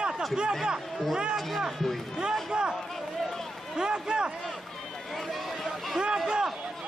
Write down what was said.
To mat 14, please. Pega! Pega! Pega!